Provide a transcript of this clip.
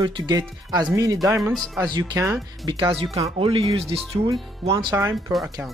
To get as many diamonds as you can, because you can only use this tool one time per account.